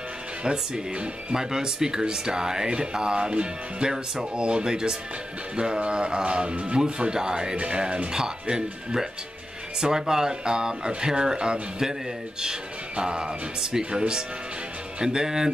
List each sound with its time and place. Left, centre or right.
0.4 s speech: right
3.8 s mantra: right
4.6 s speech: right
5.6 s mantra: right
6.8 s speech: right
7.5 s mantra: right
8.1 s speech: right
12.9 s speech: right